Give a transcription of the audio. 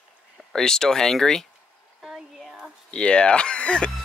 Are you still hangry? Yeah. Yeah.